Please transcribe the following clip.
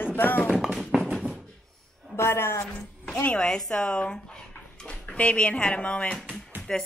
Bone. But anyway, so Fabian had a moment this